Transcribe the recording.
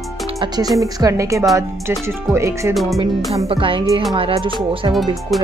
अच्छे से मिक्स करने के बाद जस्ट इसको 1 से 2 मिनट हम पकाएंगे। हमारा जो सॉस है वो बिल्कुल।